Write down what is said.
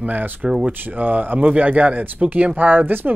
Massacre, which a movie I got at Spooky Empire. This movie